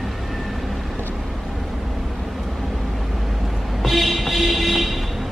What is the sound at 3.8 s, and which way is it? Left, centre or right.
Music, centre.